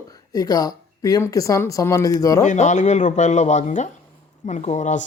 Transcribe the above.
ఇక పిఎం కిసాన్ సమ్మాన్ నిధి ద్వారా 4,000 రూపాయల్లో భాగంగా మనకు రాష్ట్ర.